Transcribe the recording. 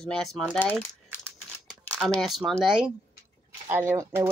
Mask Monday. A Mask Monday. I don't know.